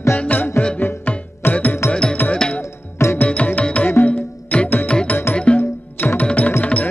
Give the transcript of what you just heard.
தனம் தரி தரி தரி தரி திமி திமி திமி கிட கிட கிட ஜன ஜன.